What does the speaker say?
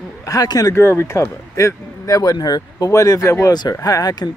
How can a girl recover? If that wasn't her, but what if that was her? How can?